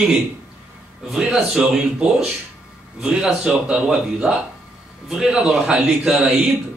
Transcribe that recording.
Bɣiɣ ad sɛuɣ une Porsche, bɣiɣ ad sɛuɣ trois villas, bɣiɣ ad ruḥeɣ les Caraïbes.